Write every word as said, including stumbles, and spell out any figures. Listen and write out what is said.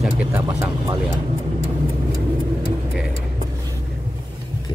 Ya, kita pasang kembali ya. Oke.